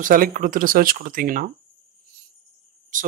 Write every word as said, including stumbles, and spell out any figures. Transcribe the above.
Select கொடுத்துட்டு search கொடுத்தீங்கன்னா so.